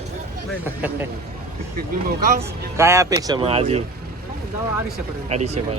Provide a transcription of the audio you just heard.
काय अपेक्षा मग आज? 250 पर्यंत. 250.